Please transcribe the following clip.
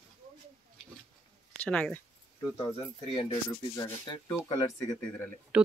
ಚೆನ್ನಾಗಿದೆ. ₹2300 ಆಗುತ್ತೆ. Two colour ಸಿಗುತ್ತೆ ಇದರಲ್ಲಿ. ಟೂ.